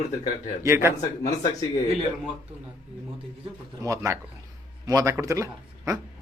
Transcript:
Correct. ಮನಸ್ಸಾಕ್ಷಿಗೆ. ಇಲ್ಲ, 34, 35 KG ಕೊಡ್ತಾರೆ. 34, 34 ಕೊಡ್ತಿರಲ್ಲ? ಹಾಂ.